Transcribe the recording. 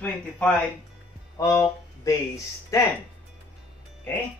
25 of base 10. Okay?